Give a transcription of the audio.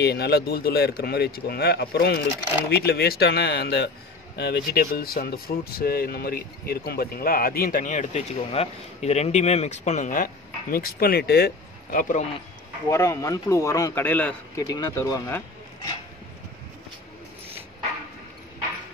நல்லா தூள் தூளாக இருக்கிற மாதிரி வச்சுக்கோங்க. அப்புறம் உங்களுக்கு உங்கள் வீட்டில் வேஸ்ட்டான அந்த வெஜிடபிள்ஸ், அந்த ஃப்ரூட்ஸு இந்த மாதிரி இருக்கும் பார்த்தீங்களா, அதையும் தனியாக எடுத்து வச்சுக்கோங்க. இது ரெண்டையுமே மிக்ஸ் பண்ணுங்கள். மிக்ஸ் பண்ணிவிட்டு அப்புறம் உரம், மண்புழு உரம் கடையில் கேட்டிங்கன்னா தருவாங்க.